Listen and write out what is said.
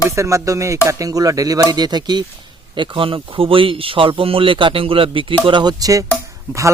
সার্ভিসের মাধ্যমে এই কাটিংগুলো ডেলিভারি দিয়ে থাকি। এখন খুবই স্বল্প মূল্যে কাটিংগুলো বিক্রি করা হচ্ছে। ভালো।